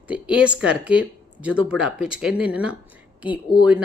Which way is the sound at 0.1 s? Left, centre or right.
Centre.